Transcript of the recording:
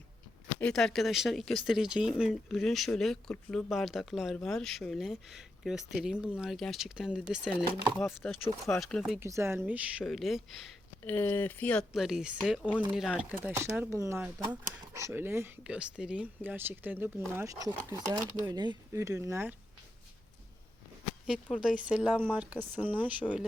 Evet arkadaşlar, ilk göstereceğim ürün şöyle kulplu bardaklar var. Şöyle göstereyim. Bunlar gerçekten de desenleri bu hafta çok farklı ve güzelmiş. Şöyle fiyatları ise 10 lira arkadaşlar. Bunlar da şöyle göstereyim. Gerçekten de bunlar çok güzel böyle ürünler. Evet, burada ise Lav markasının şöyle